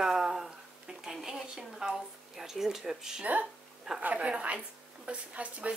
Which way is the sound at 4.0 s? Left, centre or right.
Right.